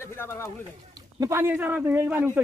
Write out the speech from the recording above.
पानी। पानी।